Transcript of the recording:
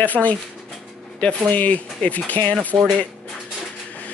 Definitely, if you can afford it,